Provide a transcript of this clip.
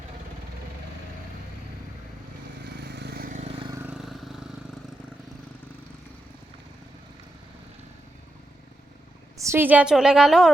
সৃজা চলে গেল। ওর।